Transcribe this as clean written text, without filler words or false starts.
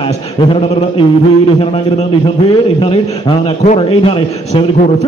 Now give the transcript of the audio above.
800, 800, 800, 800, on a quarter, 800, 70 quarter.